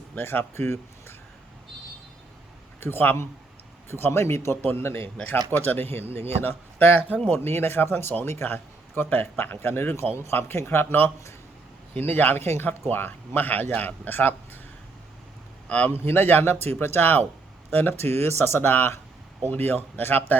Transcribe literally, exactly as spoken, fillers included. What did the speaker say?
นะครับคือ คือความ คือความไม่มีตัวตนนั่นเองนะครับ ก็จะได้เห็นอย่างเงี้ยเนาะแต่ทั้งหมดนี้นะครับทั้งสองนิกายก็แตกต่างกันในเรื่องของความเคร่งครัดเนาะ หินยานเคร่งครัดกว่ามหายานนะครับ หินยานนับถือพระเจ้าเออนับถือศาสดาองค์เดียวนะครับแต่